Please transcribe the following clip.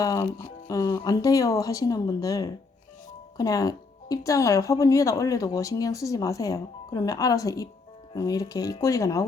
안 돼요 하시는 분들 그냥 잎장을 화분 위에다 올려두고 신경 쓰지 마세요. 그러면 알아서 이렇게 잎꽂이가 나오고.